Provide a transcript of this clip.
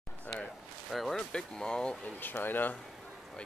Alright, we're in a big mall in China. Like